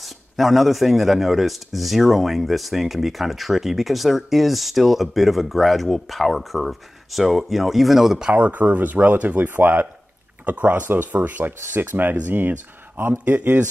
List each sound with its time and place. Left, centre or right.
0.0 s speech: centre
8.2 s speech: right